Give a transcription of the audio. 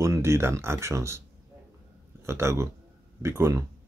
Own deed and actions. Ghọtago? Bikonu.